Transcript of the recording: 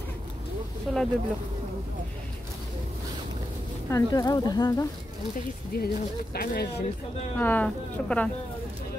Salade bleue. عنده عود هذا. عندك سدي هذا مقطعه مع الجنب. شكرا.